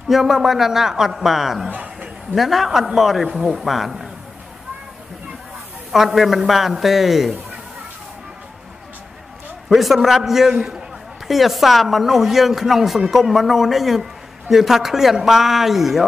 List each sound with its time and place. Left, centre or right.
0.1 s speech: centre
1.7 s a sound: right
2.3 s speech: centre
5.9 s speech: centre
9.7 s speech: centre